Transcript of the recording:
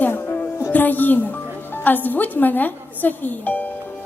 Україна, а звуть мене Софія.